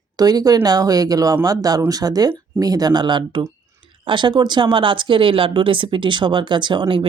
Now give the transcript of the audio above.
তৈরি করে নেওয়া হয়ে গেল আমার দারুণ স্বাদের মিহিদানা লাড্ডু। আশা করছি আমার আজকের এই লাড্ডু রেসিপিটি সবার কাছে অনেক।